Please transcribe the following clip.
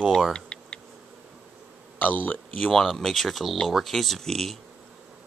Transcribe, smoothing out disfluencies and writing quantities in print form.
You want to make sure it's a lowercase v.